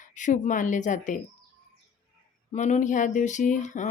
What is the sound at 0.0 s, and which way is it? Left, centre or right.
Speech, left.